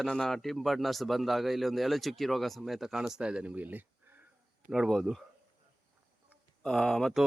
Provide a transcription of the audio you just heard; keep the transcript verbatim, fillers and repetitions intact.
ನನ್ನ team partners ಬಂದಾಗ ಇಲ್ಲಿ ಒಂದು ಎಲೆ ಚುಕ್ಕಿ ರೋಗ ಸಮೇತ ಕಾಣಿಸ್ತಾ ಇದೆ ನಿಮಗೆ ಇಲ್ಲಿ ನೋಡ್ಬೋದು. ಆ, ಮತ್ತು.